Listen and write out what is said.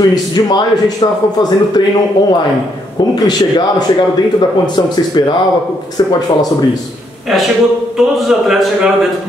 No início de maio a gente estava fazendo treino online. Como que eles chegaram? Chegaram dentro da condição que você esperava? O que você pode falar sobre isso? Todos os atletas chegaram dentro de